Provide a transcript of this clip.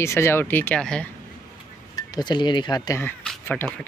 सजावटी क्या है, तो चलिए दिखाते हैं फटाफट।